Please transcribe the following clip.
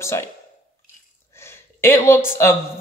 Website. It looks a